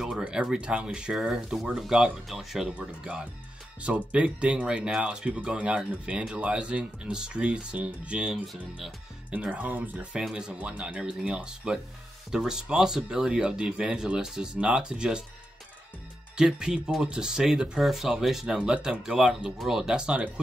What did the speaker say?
Shoulder every time we share the Word of God or don't share the Word of God. So a big thing right now is people going out and evangelizing in the streets and in the gyms and in their homes and their families and whatnot and everything else. But the responsibility of the evangelist is not to just get people to say the prayer of salvation and let them go out in the world. That's not